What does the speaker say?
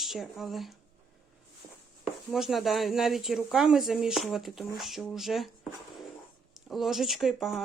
Але можна навіть і руками замішувати, тому що вже ложечкою погано.